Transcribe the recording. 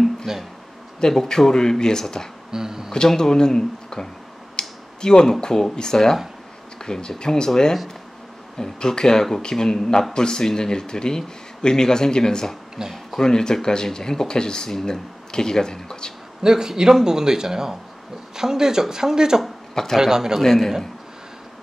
네. 내 목표를 위해서다. 그 정도는 띄워놓고 있어야 그 이제 평소에 불쾌하고 기분 나쁠 수 있는 일들이 의미가 생기면서 그런 일들까지 이제 행복해질 수 있는 계기가 되는 거죠. 근데 이런 부분도 있잖아요. 상대적 박탈감. 박탈감이라고 해야 되나요?